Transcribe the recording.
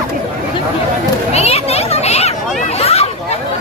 Mày nghe tiếng tao nè.